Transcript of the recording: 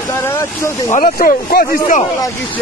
All'altro, qua si sta.